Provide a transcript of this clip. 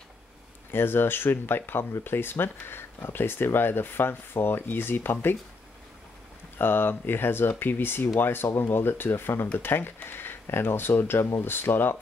It has a Schwinn bike pump replacement. I placed it right at the front for easy pumping. It has a PVC Y solvent welded to the front of the tank, and also Dremel the slot out.